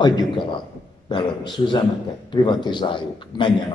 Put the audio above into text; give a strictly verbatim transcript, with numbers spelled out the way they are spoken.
Adjuk el a belarusz üzemeket, privatizáljuk, menjen.